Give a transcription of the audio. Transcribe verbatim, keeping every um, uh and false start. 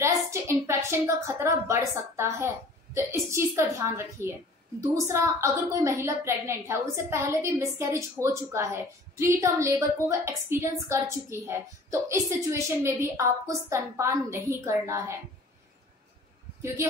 Breast infection का खतरा बढ़ सकता है, तो इस चीज का ध्यान रखिए। दूसरा, अगर कोई महिला प्रेग्नेंट है और उसे पहले भी मिसकैरेज हो चुका है, pre term labour को वह एक्सपीरियंस कर चुकी है, तो इस सिचुएशन में भी आपको स्तनपान नहीं करना है, क्योंकि।